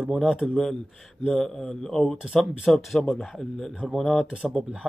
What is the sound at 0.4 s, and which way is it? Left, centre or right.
Speech, centre.